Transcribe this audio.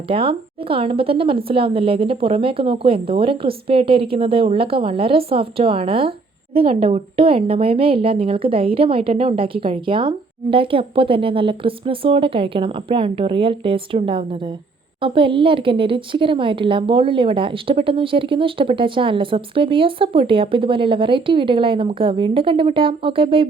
മാറ്റാം. ഇത് കാണുമ്പോൾ തന്നെ മനസ്സിലാവുന്നില്ലേ, ഇതിന്റെ പുറമേയൊക്കെ നോക്കൂ, എന്തോരം ക്രിസ്പി ആയിട്ടായിരിക്കുന്നത്. ഉള്ളൊക്കെ വളരെ സോഫ്റ്റും ആണ്. ഇത് കണ്ട ഒട്ടും എണ്ണമയമേ ഇല്ല. നിങ്ങൾക്ക് ധൈര്യമായിട്ട് തന്നെ ഉണ്ടാക്കി കഴിക്കാം. ഉണ്ടാക്കി അപ്പോൾ തന്നെ നല്ല ക്രിസ്മസോടെ കഴിക്കണം, അപ്പോഴാണ് കേട്ടോ റിയൽ ടേസ്റ്റ് ഉണ്ടാവുന്നത്. അപ്പോൾ എല്ലാവർക്കും എന്റെ രുചികരമായിട്ടുള്ള ബോളുള്ളി വട ഇഷ്ടപ്പെട്ടെന്ന് വിചാരിക്കുന്നു. ഇഷ്ടപ്പെട്ട ചാനൽ സബ്സ്ക്രൈബ് ചെയ്യുക, സപ്പോർട്ട് ചെയ്യുക. അപ്പോൾ ഇതുപോലെയുള്ള വെറൈറ്റി വീഡിയോകളായി നമുക്ക് വീണ്ടും കണ്ടുമുട്ടാം. Okay, bye.